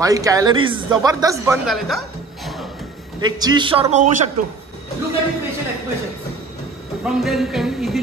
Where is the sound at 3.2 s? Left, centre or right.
Centre.